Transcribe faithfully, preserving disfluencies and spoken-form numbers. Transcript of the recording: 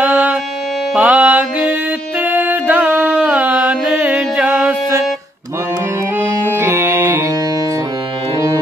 भगत दान जस मंगे।